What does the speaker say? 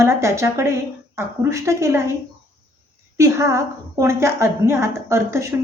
मला त्याच्याकडे आकृष्ट केलं आहे. ती हाक कोणत्या अज्ञात अर्थशून्य.